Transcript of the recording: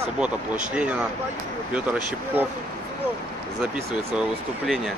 Суббота, площадь Ленина. Петр Ощепков записывает свое выступление.